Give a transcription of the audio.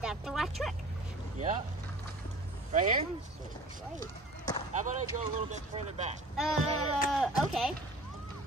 That's the last trick. Yeah. Right here? Right. How about I go a little bit further back? Okay.